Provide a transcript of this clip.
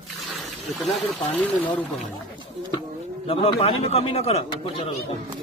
इतना देर पानी में न रुका है, लगभग पानी में कमी न करा, ऊपर चढ़ल।